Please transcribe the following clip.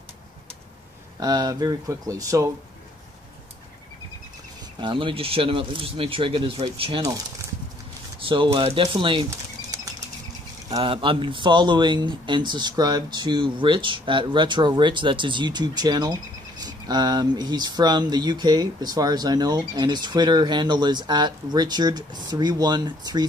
Very quickly. So let me just shut him up. Let me just make sure I get his right channel. So definitely, I've been following and subscribed to Rich at Retro Rich. That's his YouTube channel. He's from the UK, as far as I know, and his Twitter handle is at Richard3133.